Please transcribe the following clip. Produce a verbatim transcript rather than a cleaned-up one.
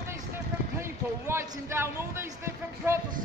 These different people writing down all these different prophecies.